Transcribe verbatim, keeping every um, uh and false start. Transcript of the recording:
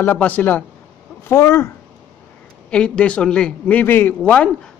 Lalabas sila. For eight days only. Maybe one.